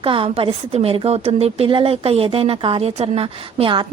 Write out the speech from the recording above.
పరిస్థితి మెరుగవుతుంది. పిల్లల యొక్క ఏదైనా కార్యాచరణ మీ ఆత్మ.